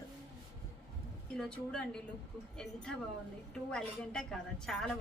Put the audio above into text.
ఇలా చూడండి, లుక్ ఎంత బాగుంది. టూ ఎలిగెంటే కాదా? చాలా.